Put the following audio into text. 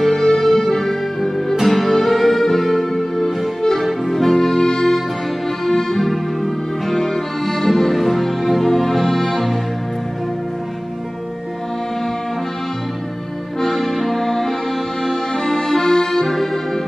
(no speech)